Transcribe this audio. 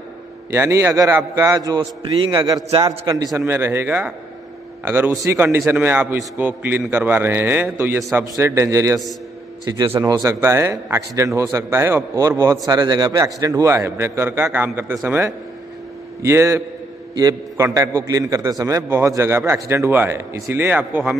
यानी अगर आपका जो स्प्रिंग अगर चार्ज कंडीशन में रहेगा, अगर उसी कंडीशन में आप इसको क्लीन करवा रहे हैं तो ये सबसे डेंजरियस सिचुएशन हो सकता है, एक्सीडेंट हो सकता है। और बहुत सारे जगह पे एक्सीडेंट हुआ है ब्रेकर का काम करते समय, ये कॉन्टैक्ट को क्लीन करते समय बहुत जगह पे एक्सीडेंट हुआ है। इसीलिए आपको हम।